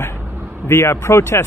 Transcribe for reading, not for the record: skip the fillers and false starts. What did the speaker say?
The protest.